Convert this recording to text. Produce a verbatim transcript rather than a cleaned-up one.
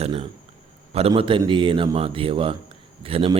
పరమతండ్రి అయిన మా దేవ, ఘనమైన.